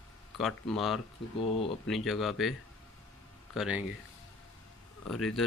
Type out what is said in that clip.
Cut mark को अपनी जगह पे करेंगे। और इधर।